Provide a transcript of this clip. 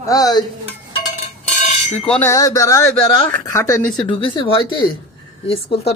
এই তুই কোনে? এই বেড়া, এই বেড়া, খাটের নিচে ঢুকেছি ভয়টি। স্কুল তো।